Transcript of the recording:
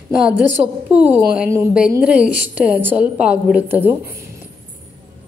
ಅದ್ರ ಸೊಪ್ಪು ಏನು ಬೆಂದರೆ ಇಷ್ಟೇ ಸ್ವಲ್ಪ ಆಗಿಬಿಡುತ್ತದು.